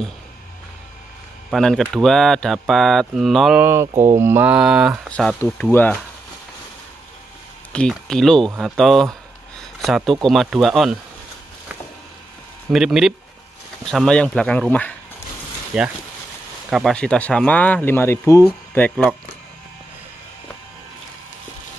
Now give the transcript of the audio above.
Panen kedua dapat 0,12 kilo atau 1,2 on. Mirip-mirip sama yang belakang rumah ya. Kapasitas sama 5000 backlog.